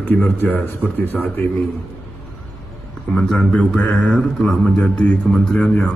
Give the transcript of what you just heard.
Kinerja seperti saat ini. Kementerian PUPR telah menjadi kementerian yang